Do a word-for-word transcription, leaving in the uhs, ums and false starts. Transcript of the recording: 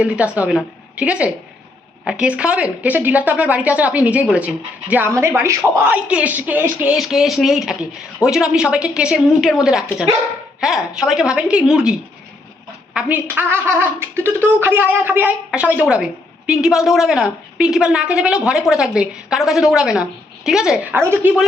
দিতে আসতে হবে না, ঠিক আছে? আর কেস খাওয়াবেন, কেসের ডিলার তো আপনার বাড়িতে আছেন, আপনি নিজেই বলেছেন যে আমাদের বাড়ি সবাই case case case case নিয়েই থাকে, ওই জন্য আপনি সবাইকে কেসের মুটের মধ্যে রাখতে চান। হ্যাঁ, সবাইকে ভাবেন কি মুরগি, আপনি আ হা হা তু তু তু খাবি আয় আয় খাবি আয়, আর সবাই দৌড়াবে। পিঙ্কি পাল দৌড়াবে না, পিঙ্কি পাল না খেতে পেলেও ঘরে পড়ে থাকবে, কারো কাছে দৌড়াবে না, ঠিক আছে? আর ওই যে কী বললেন?